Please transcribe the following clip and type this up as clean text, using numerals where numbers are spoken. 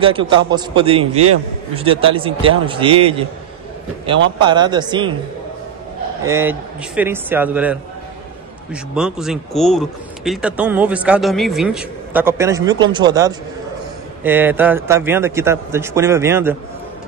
Aqui o carro para vocês poderem ver os detalhes internos dele. É uma parada assim, é diferenciado, galera. Os bancos em couro. Ele tá tão novo, esse carro 2020, tá com apenas 1.000 km rodados. Tá venda aqui, tá disponível à venda.